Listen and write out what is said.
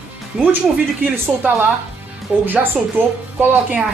No último vídeo que ele soltar lá, ou já soltou, coloquem a